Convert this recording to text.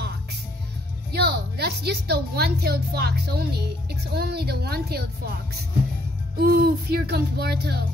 Fox. Yo, that's just the one-tailed fox only. It's only the one-tailed fox. Oof, here comes Barto.